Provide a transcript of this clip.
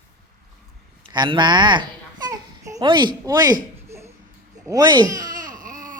หันมา อุ้ย อุ้ย อุ้ย